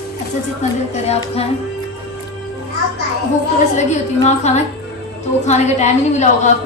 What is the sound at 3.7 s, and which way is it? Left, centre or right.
A woman's voice, centre.